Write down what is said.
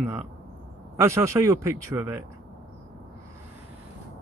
That. Actually, I'll show you a picture of it.